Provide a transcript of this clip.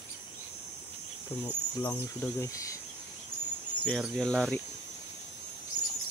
Kita mau pulang sudah, guys. Biar dia lari.